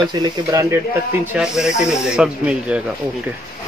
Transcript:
से लेके ब्रांडेड तक 3-4 वैरायटी मिल जाएगी। सब मिल जाएगा। ओके।